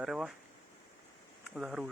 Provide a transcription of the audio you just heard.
Дерева. Загружено.